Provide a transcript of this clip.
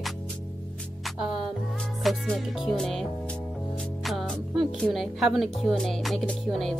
Posting like a Q&A. Not Q&A, having a Q&A, making a Q&A.